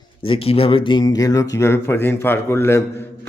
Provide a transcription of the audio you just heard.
যে কিভাবে দিন গেল, কিভাবে দিন পার করলাম।